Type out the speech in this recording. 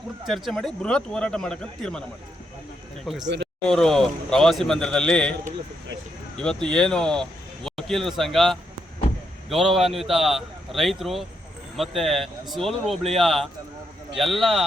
ಕುರಿತು ಚರ್ಚೆ ಮಾಡಿ ಬೃಹತ್ ಹೋರಾಟ ಮಾಡೋಕ್ಕಂತ ತೀರ್ಮಾನ ಮಾಡ್ತೀವಿ. ಅವರು ಪ್ರವಾಸಿ ಮಂದಿರದಲ್ಲಿ ಇವತ್ತು ಏನು ವಕೀಲರ ಸಂಘ, ಗೌರವಾನ್ವಿತ ರೈತರು ಮತ್ತು ಸೋಲೂರು ಹೋಬಳಿಯ ಎಲ್ಲ.